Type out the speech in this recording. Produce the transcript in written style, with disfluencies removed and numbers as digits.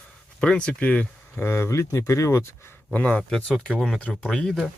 В принципі, в літній період вона 500 км проїде.